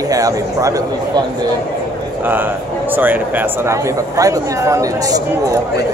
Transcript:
We have a privately funded, sorry I had to pass that off. We have a privately funded school with